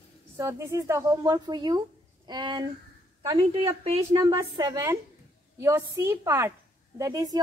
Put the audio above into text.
So this is the homework for you. And coming to your page number 7, your C part, that is your